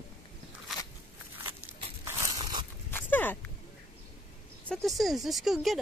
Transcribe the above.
Så här. Så att det syns, du skuggar.